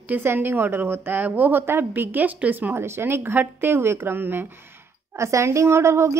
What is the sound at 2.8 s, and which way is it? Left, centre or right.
Speech, right.